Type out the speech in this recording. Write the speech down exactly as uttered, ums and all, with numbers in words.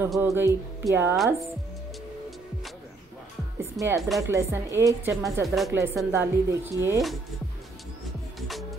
हो गई प्याज। इसमें अदरक लहसुन, एक चम्मच अदरक लहसुन डाली देखिए।